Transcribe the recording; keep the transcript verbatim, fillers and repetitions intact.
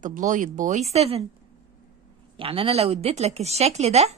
Multiplied by seven. يعني أنا لو اديت لك الشكل ده.